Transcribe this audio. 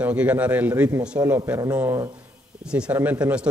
Tengo que ganar el ritmo solo, pero no, sinceramente no estoy.